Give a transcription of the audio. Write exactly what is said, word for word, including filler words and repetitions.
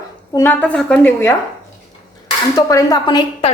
पुन्हा आता झाकण देऊया आणि तोपर्यंत आपण एक.